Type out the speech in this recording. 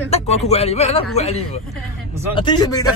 Dhag waa kugu celiy, ma kugu celiyo. Attention.